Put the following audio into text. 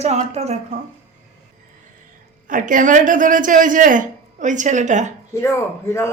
আমারটা দেখো, আর ক্যামেরাটা ধরেছে ওই যে ওই ছেলেটা। Hero hero.